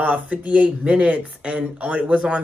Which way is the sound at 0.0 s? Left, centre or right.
Right.